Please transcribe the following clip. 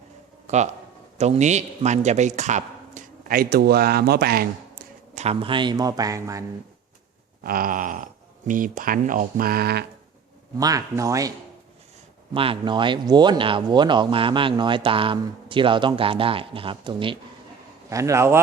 ก็ตรงนี้มันจะไปขับไอตัวหม้อแปลง ทำให้หม้อแปลงมัน มีพันออกมา มากน้อย มากน้อยโวลต์โวลต์ออกมามากน้อยตามที่เราต้องการได้นะครับ ตรงนี้ งั้นเราก็